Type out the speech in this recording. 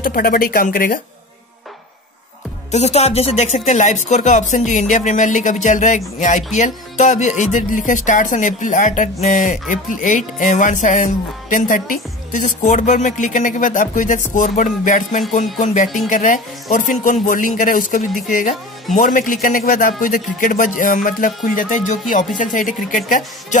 तो फटाफट ही काम करेगा। तो दोस्तों आप जैसे देख सकते हैं लाइव स्कोर का ऑप्शन जो India premier league अभी चल रहा है IPL, तो अभी इधर लिखा है starts on April 8, April 8 10:30। तो इस स्कोर बोर्ड में क्लिक करने के बाद आपको इधर score board batsman कौन कौन बैटिंग कर रहा है और फिर कौन बॉलिंग कर रहा है उसका भी दिखेगा। मोर में क्लिक करने के बाद आपको इधर क्रिकेट बज मतलब खुल जाता है जो कि ऑफिशियल साइट है क्रिकेट का, जो।